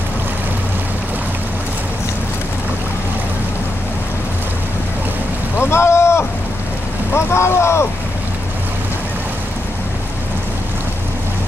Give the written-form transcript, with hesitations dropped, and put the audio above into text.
Pomalu! Pomalu!